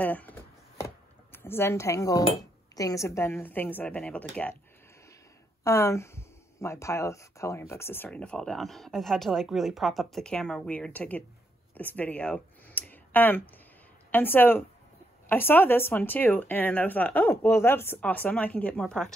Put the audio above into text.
The Zentangle things have been the things that I've been able to get. My pile of coloring books is starting to fall down. I've had to like really prop up the camera weird to get this video. And so I saw this one too, and I thought, oh, well, that's awesome. I can get more practice.